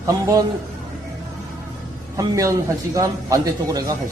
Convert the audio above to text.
한 번, 한 면 1시간, 반대쪽으로 해가 1시간.